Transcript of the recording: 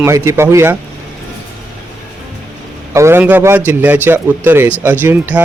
माहिती पाहूया. औरंगाबाद जिल्ह्याच्या उत्तरेस अजिंठा.